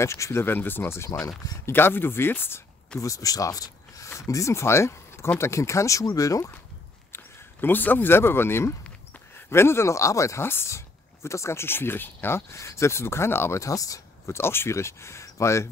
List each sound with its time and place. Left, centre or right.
0.0 s speech: left
3.0 s speech: left
4.3 s speech: left
7.6 s speech: left
10.4 s speech: left
11.2 s speech: left
13.6 s speech: left